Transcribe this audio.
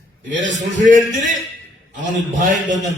ನೀವೇನೋ ಸುಳ್ಳು ಸುಳ್ಳು ಹೇಳ್ತೀರಿ, ಅವನಿಗೆ ಬಾಯಿ ಬಂದ.